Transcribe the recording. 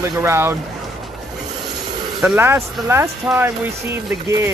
Around. The last time we seen the game.